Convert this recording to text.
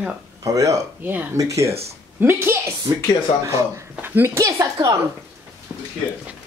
Hurry up. Yeah. Me case. Me case. Me case and come. Me case and come. Me case.